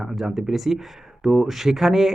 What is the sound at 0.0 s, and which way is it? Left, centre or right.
Speech, centre.